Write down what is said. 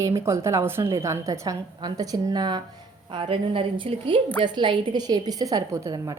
ఏమి కొలతలు అవసరం లేదు. అంత చిన్న 2.5 ఇంచులకి జస్ట్ లైట్గా షేప్ ఇస్తే సరిపోతుంది అనమాట.